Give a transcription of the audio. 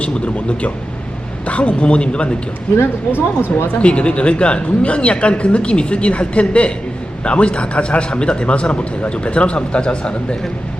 분들은 못 느껴. 딱 한국 부모님들만 느껴. 우리나라도 뽀송한 거 좋아하잖아. 그러니까 분명히 약간 그 느낌이 있긴 할 텐데 나머지 다 잘 삽니다. 대만 사람부터 해가지고 베트남 사람도 다 잘 사는데.